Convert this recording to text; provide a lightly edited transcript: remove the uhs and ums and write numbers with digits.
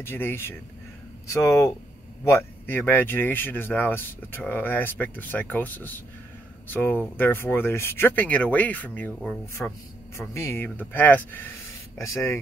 Imagination. So, what? The imagination is now an aspect of psychosis. So, therefore, they're stripping it away from you, or from me in the past, by saying,